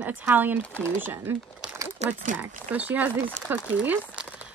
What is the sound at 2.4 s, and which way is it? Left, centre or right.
Speech, centre.